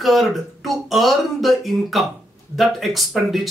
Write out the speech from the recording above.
Incurred to earn the income, that expenditure.